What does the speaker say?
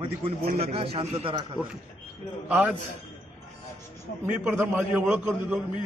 मध्ये कोणी बोलू नका, शांतता राखा. आज मी प्रथम माझी ओळख करून देतो. मी.